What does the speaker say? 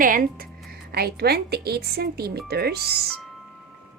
Length ay 28 centimeters.